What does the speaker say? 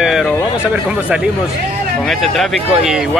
Pero vamos a ver cómo salimos con este tráfico. Y igual.